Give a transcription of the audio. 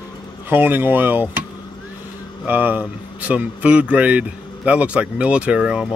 Honing oil, some food grade, that looks like military